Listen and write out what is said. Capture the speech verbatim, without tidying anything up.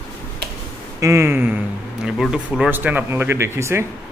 এইবোৰতো ফুলৰ ষ্টেণ্ড আপোনালোকে দেখিছে।